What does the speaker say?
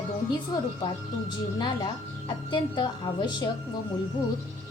दोन्ही स्वरूपात तू जीवनाला अत्यंत आवश्यक व मूलभूत.